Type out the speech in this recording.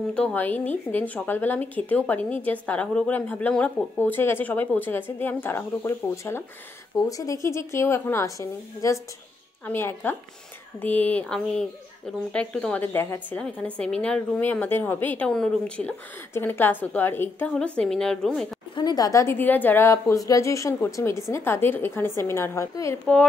তো হয়নি। দেন সকালবেলা আমি খেতেও পারিনি, জাস্ট তাড়াহুড়ো করে আমি ভাবলাম ওরা পৌঁছে গেছে, সবাই পৌঁছে গেছে। দিয়ে আমি তাড়াহুড়ো করে পৌঁছালাম, পৌঁছে দেখি যে কেউ এখনও আসেনি, জাস্ট আমি একা। দিয়ে আমি রুমটা একটু তোমাদের দেখাচ্ছিলাম। এখানে সেমিনার রুমে আমাদের হবে, এটা অন্য রুম ছিল যেখানে ক্লাস হতো, আর এইটা হলো সেমিনার রুম। এখানে দাদা দিদিরা যারা পোস্ট গ্র্যাজুয়েশন করছে মেডিসিনে, তাদের এখানে সেমিনার হয়। তো এরপর।